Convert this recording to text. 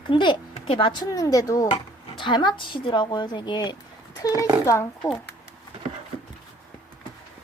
근데 이렇게 맞췄는데도 잘 맞히시더라고요. 되게 틀리지도 않고.